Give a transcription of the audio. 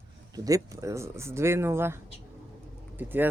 Туди здвинула, підв'язала.